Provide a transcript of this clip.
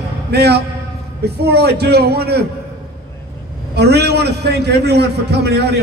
Now, before I do, I really want to thank everyone for coming out here.